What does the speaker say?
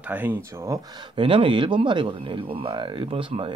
다행이죠. 왜냐면 이게 일본말이거든요. 일본말. 일본에서 말.